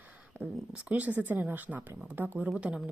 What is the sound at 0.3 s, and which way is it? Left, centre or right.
A woman's voice, right.